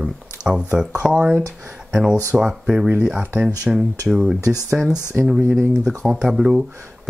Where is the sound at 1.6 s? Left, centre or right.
Right.